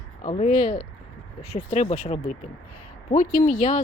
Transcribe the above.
Але щось треба ж робити. Потім я